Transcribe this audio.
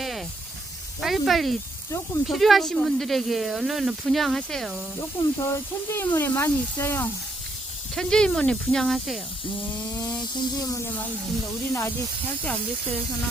빨리빨리 조금 더 필요하신 분들에게 얼른 분양하세요. 조금 더 천재이문에 많이 있어요. 천재이문에 분양하세요. 네, 천재이문에 많이 있습니다. 우리는 아직 살 때 안 됐어요, 소나.